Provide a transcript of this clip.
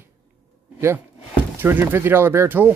Yeah, $250 bare tool.